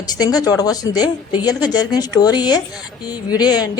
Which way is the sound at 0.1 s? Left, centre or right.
Centre.